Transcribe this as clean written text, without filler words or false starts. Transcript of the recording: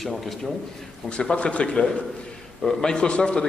En question. Donc c'est pas très très clair. Microsoft a